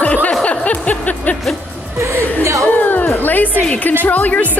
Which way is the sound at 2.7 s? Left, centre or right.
Left.